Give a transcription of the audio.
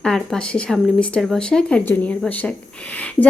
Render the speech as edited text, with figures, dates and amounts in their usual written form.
আর পাশে সামনে মিস্টার বসাক আর জুনিয়র বসাক।